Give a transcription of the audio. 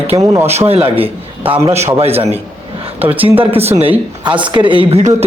কেমন অসহায় লাগে তা আমরা সবাই জানি। তবে চিন্তার কিছু নেই। আজকের এই ভিডিওতে।